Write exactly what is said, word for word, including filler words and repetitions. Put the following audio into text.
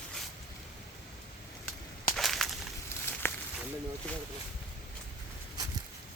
നല്ല നോക്കി നടക്കണം.